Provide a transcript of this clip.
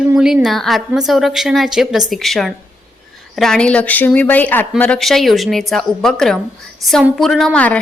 मुलींना आत्मसंरक्षणाचे प्रशिक्षण. राणी लक्ष्मीबाई आत्मरक्षा योजनेचा उपक्रम संपूर्ण महाराष्ट्र.